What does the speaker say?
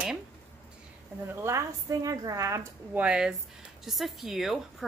And then the last thing I grabbed was just a few.